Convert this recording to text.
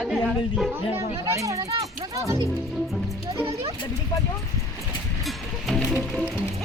મેલ દઈએ. જલ્દી જલ્દી. એટલે બીજી બાજુ.